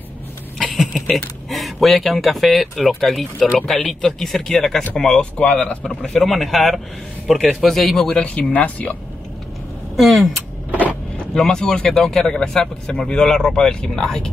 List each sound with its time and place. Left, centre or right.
0.7 s a man's voice: centre
5.6 s speech: left
5.9 s speech: centre
6.2 s a man's voice: centre
8.2 s speech: left
9.9 s a man's voice: centre
11.3 s speech: centre